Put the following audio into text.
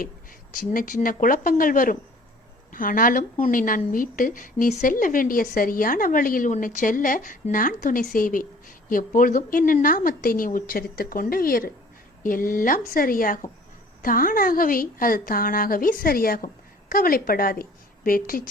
சின்ன சின்ன குழப்பங்கள் வரும். ஆனாலும் உன்னை நான் மீட்டு நீ செல்ல வேண்டிய சரியான வழியில் உன்னை செல்ல நான் துணை செய்வேன். எப்பொழுதும் என் நாமத்தை நீ உச்சரித்துக் கொண்டு ஏறு. எல்லாம் சரியாகும். தானாகவே அது தானாகவே சரியாகும். கவலைப்படாதே. வெற்றி.